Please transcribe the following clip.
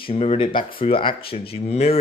You mirrored it back through your actions. You mirrored